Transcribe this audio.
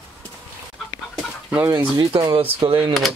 No więc witam was w kolejnym